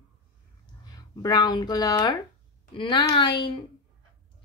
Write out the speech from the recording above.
Brown color 9.